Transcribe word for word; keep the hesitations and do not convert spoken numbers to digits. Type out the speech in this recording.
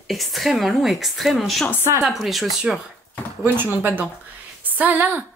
Extrêmement long et extrêmement chiant. Ça, là, pour les chaussures. Rune, tu montes pas dedans. Ça, là.